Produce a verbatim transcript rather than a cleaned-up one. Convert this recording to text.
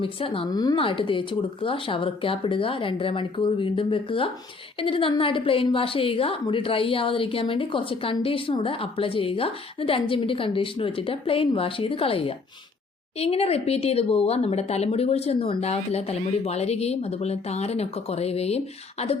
Mix നന്നായിട്ട് തേച്ച് കൊടുക്കുക. ഷവർ ക്യാപ്പ് ഇടുക. രണ്ടര മണിക്കൂർ വീണ്ടും വെക്കുക. എന്നിട്ട് നന്നായിട്ട് പ്ലെയിൻ വാഷ് ചെയ്യുക. മുടി ഡ്രൈ ആവാതിരിക്കാൻ വേണ്ടി കുറച്ച് കണ്ടീഷണർ കൂടെ അപ്ലൈ ചെയ്യുക. എന്നിട്ട് അഞ്ച് മിനിറ്റ് കണ്ടീഷണർ വെച്ചിട്ട് പ്ലെയിൻ വാഷ് ചെയ്ത് കളയുക. ഇങ്ങനെ റിപ്പീറ്റ് ചെയ്ത് പോവുക. നമ്മുടെ തലമുടി കൊഴിച്ചിലൊന്നും ഉണ്ടാകത്തില്ല. തലമുടി വളരുകയും അതുപോലെ താരനൊക്കെ കുറയുകയും അത്.